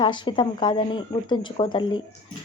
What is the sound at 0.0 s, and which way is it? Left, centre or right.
Speech, centre.